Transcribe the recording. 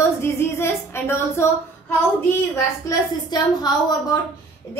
Those diseases and also how the vascular system, how about